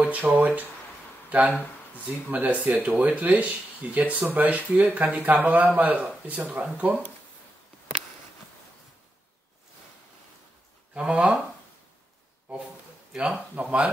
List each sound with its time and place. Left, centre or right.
0.0 s speech: right
11.0 s speech: centre
13.1 s speech: centre